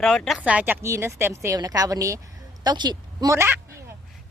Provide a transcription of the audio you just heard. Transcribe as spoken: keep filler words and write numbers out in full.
เรารักษาจากยีนและสเต็มเซลล์นะคะ วันนี้ต้องฉีดหมดละ